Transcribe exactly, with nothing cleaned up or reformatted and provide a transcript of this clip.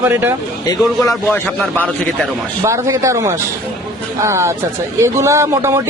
আবার এটা এই গরুগুলার বয়স আপনার বারো থেকে তেরো মাস। বারো থেকে তেরো মাস। আচ্ছা আচ্ছা, এগুলা মোটামুটি।